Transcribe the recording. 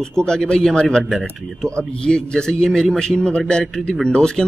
उसको कहा कि भाई ये हमारी वर्क डायरेक्टरी है। तो अब ये जैसे ये मेरी मशीन में वर्क डायरेक्टरी थी विंडोज़ के।